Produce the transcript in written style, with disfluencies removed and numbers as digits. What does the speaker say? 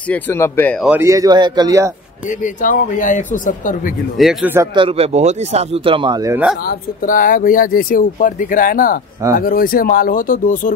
190। और ये जो है कलिया, ये बेचा हूँ भैया 170 रुपए किलो। 170 रुपए। बहुत ही साफ सुथरा माल है ना? साफ सुथरा है भैया, जैसे ऊपर दिख रहा है ना, हाँ। अगर वैसे माल हो तो 200।